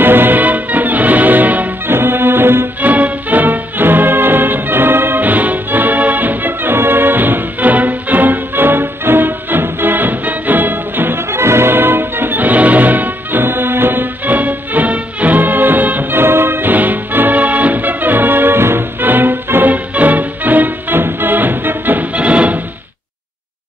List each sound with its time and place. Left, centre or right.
0.0 s music: right
1.9 s music: right
2.8 s music: right
11.3 s music: right
22.1 s music: right